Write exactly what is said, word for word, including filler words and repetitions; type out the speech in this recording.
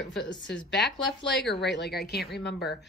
If it was his back left leg or right leg, I can't remember.